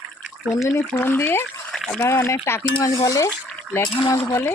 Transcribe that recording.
চন্দনী ফোড়ন দিয়ে আপনারা অনেক টাকি মাছ বলে, ল্যাঠা মাছ বলে।